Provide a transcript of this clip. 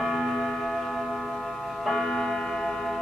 (no speech)